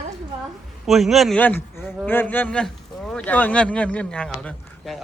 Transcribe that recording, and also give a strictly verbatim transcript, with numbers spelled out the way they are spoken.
อุ้ยเงินเงินเงินเงินเงินโอ้ยเงินเงินเงินยางเอาเด้อ